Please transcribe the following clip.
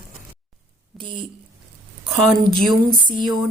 Die Conjunctio.